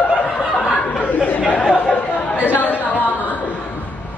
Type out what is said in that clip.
很像笑话吗？